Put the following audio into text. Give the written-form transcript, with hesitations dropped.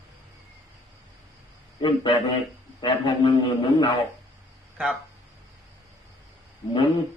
เล่น 86 861 นี่หมุนเอา ครับ หมุน